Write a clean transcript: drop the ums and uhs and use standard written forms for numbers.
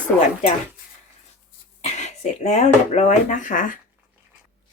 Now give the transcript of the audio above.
ส่วนจ้ะ เสร็จแล้วเรียบร้อยนะคะ